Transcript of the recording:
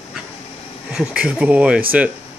Good boy, sit.